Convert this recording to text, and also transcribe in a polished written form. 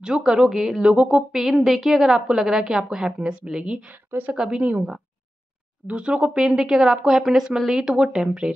जो करोगे, लोगों को पेन देके अगर आपको लग रहा है कि आपको हैप्पीनेस मिलेगी, तो ऐसा कभी नहीं होगा। दूसरों को पेन देके अगर आपको हैप्पीनेस मिल रही है तो वो टेम्परेरी।